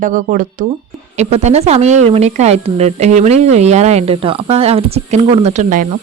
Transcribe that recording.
ഒക്കെ കൊടുത്തു. ഇപ്പോൾ തന്നെ സമയം 7 മണിയൊക്കെ ആയിട്ടുണ്ട്. 7 മണി കഴിയാറായിട്ടുണ്ട് കേട്ടോ. അപ്പോൾ അവർ ചിക്കൻ കൊടുത്തിട്ടുണ്ടായിരുന്നു.